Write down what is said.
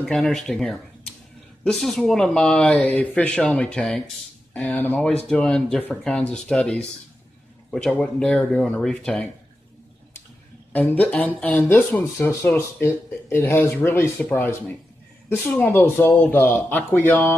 Kind of interesting here. This is one of my fish only tanks, and I'm always doing different kinds of studies, which I wouldn't dare do in a reef tank. And this one, it has really surprised me. This is one of those old Aqueon